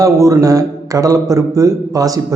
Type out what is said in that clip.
ஊறின கடலைப்பருப்பு, பாசிப்பருப்பு.